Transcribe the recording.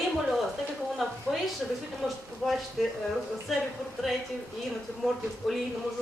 Вималювалася, так як вона пише, ви сьогодні можете побачити серію портретів і натюрмортів в олійному.